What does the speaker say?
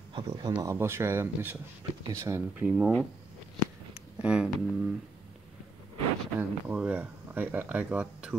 Haplopelma albostriatum is an primo, and oh yeah, I got two